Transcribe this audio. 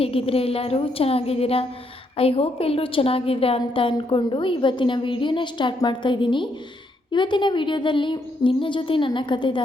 ಹೇಗಿದ್ರೆ ಎಲ್ಲರೂ ಚೆನ್ನಾಗಿದ್ದೀರಾ? I hope ಎಲ್ಲರೂ ಚೆನ್ನಾಗಿದ್ದೀರಾ ಅಂತ ಅಂದ್ಕೊಂಡು ಇವತ್ತಿನ ವಿಡಿಯೋನ ಸ್ಟಾರ್ಟ್ ಮಾಡ್ತಾಯಿದ್ದೀನಿ. ಇವತ್ತಿನ ವಿಡಿಯೋದಲ್ಲಿ ನಿನ್ನ ಜೊತೆ ನನ್ನ ಕತೆ.